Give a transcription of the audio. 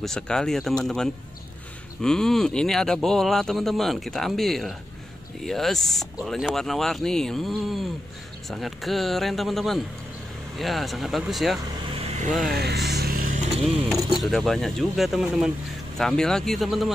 Bagus sekali ya teman-teman. Ini ada bola teman-teman. Kita ambil. Yes, bolanya warna-warni. Sangat keren teman-teman. Ya, sangat bagus ya. Wes. Sudah banyak juga teman-teman. Kita ambil lagi teman-teman.